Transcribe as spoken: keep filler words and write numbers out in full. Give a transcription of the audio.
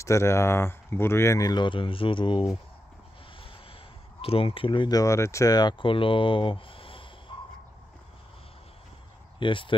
Creșterea buruienilor în jurul trunchiului, deoarece acolo este.